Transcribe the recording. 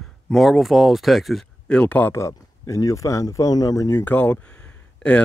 Marble Falls, Texas. It'll pop up, and you'll find the phone number, and you can call them.